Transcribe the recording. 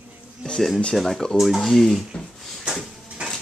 Sitting in chair like an OG.